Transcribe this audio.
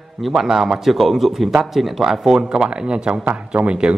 Những bạn nào mà chưa có ứng dụng phím tắt trên điện thoại iPhone, các bạn hãy nhanh chóng tải cho mình cái ứng